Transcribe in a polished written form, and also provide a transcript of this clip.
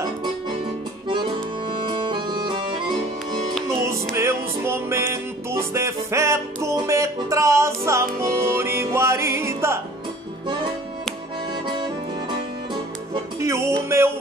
Nos meus momentos de feto me traz amor e guarida, e o meu